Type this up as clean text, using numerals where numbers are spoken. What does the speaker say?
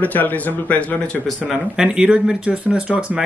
చాలా reasonable price లోనే చూపిస్తున్నాను. అండ్ ఈ రోజు మీరు చూస్తున్న స్టాక్స్.